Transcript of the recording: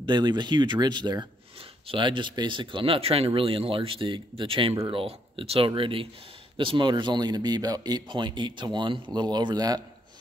They leave a huge ridge there. So I just basically, I'm not trying to really enlarge the chamber at all. It's already, this motor's only going to be about 8.8 to 1, a little over that.